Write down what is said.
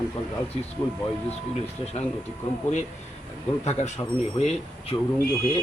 Girls school, boys school, station অতিক্রম করে গ্রন্থাগার সরণি হয়ে চৌরঙ্গি হয়ে।